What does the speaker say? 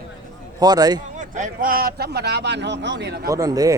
พ่อใด ไอ้พ่อธรรมดาบ้านหอกเฮานี่แหละครับ พ่อนั่นเด้